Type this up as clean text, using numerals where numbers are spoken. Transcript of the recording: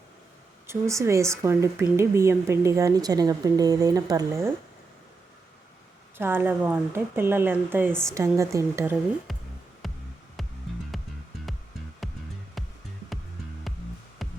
చూసి వేసుకోండి పిండి, బియ్యం పిండి కానీ శనగపిండి ఏదైనా పర్లేదు. చాలా బాగుంటాయి, పిల్లలు ఎంతో ఇష్టంగా తింటారు ఇవి.